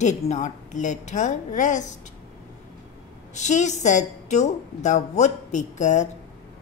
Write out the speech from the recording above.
Did not let her rest. She said to the woodpecker,